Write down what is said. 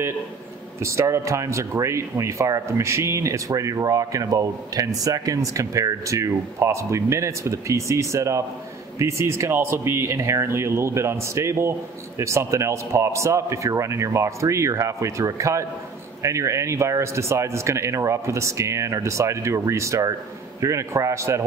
The startup times are great. When you fire up the machine, it's ready to rock in about 10 seconds compared to possibly minutes with a PC setup. PCs can also be inherently a little bit unstable. If something else pops up, if you're running your Mach3, you're halfway through a cut, and your antivirus decides it's going to interrupt with a scan or decide to do a restart, you're going to crash that whole